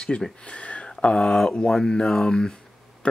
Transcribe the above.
Excuse me.